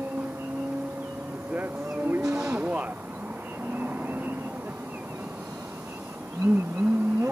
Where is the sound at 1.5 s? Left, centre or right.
Right.